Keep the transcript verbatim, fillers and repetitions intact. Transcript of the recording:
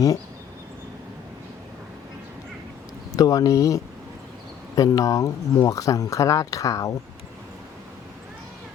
ตัวนี้ เป็นน้องหมวกสังฆราชขาว